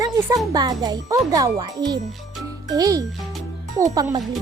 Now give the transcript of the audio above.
Ng isang bagay o gawain? A. Upang maglibang.